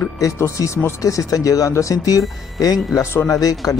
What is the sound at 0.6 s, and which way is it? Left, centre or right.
Speech, left.